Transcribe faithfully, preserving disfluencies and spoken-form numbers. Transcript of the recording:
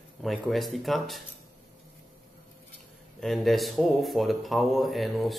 Micro S D card, and there's hole for the power and also.